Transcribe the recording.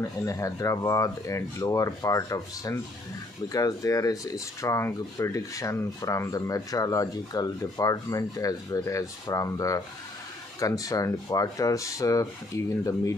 In Hyderabad and lower part of Sindh, because there is a strong prediction from the meteorological department as well as from the concerned quarters, even the media.